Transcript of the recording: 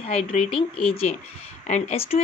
Hydrating agent. And H2